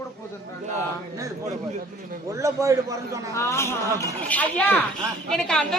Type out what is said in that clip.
என்னது போட போற? உள்ள போயிட்டு போறேன்னு சொன்னாங்க. ஆஹா. ஐயா, எனக்கு அந்த.